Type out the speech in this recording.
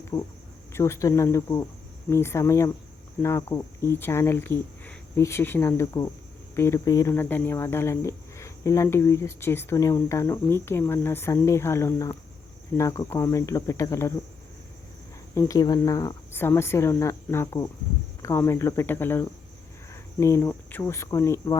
చూస్తున్నందుకు, మీ సమయం నాకు ఈ ఛానల్కి వీక్షించినందుకు పేరు పేరున ధన్యవాదాలండి. ఇలాంటి వీడియోస్ చేస్తూనే ఉంటాను. మీకేమన్నా సందేహాలున్నా నాకు కామెంట్లో పెట్టగలరు. ఇంకేమన్నా సమస్యలున్నా నాకు కామెంట్లో పెట్టగలరు. నేను చూసుకొని.